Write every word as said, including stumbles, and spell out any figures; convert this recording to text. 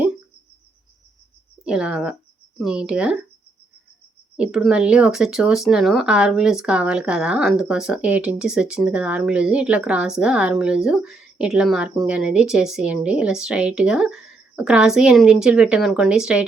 ఇలాగా నీట్గా. ఇప్పుడు మళ్ళీ ఒకసారి చూస్తున్నాను, ఆర్మ్ లూజ్ కావాలి కదా, అందుకోసం ఎయిట్ ఇంచెస్ వచ్చింది కదా ఆర్మ్ లూజ్. ఇట్లా క్రాస్గా ఆర్మ్ లూజు ఇట్లా మార్కింగ్ అనేది చేసేయండి. ఇలా స్ట్రైట్గా క్రాస్గా ఎనిమిది ఇంచులు పెట్టామనుకోండి, స్ట్రైట్.